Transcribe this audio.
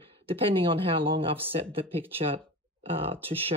Depending on how long I've set the picture to show.